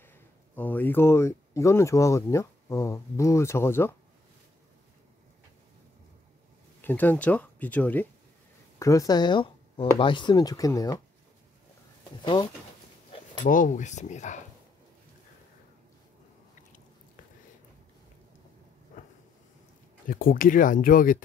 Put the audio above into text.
이거는 좋아하거든요. 무 저거죠? 괜찮죠? 비주얼이? 그럴싸해요? 맛있으면 좋겠네요. 그래서 먹어보겠습니다. 고기를 안 좋아하기